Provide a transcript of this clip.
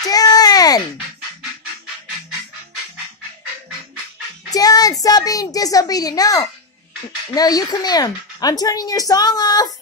Dylan! Dylan, stop being disobedient. No. No, you come here. I'm turning your song off.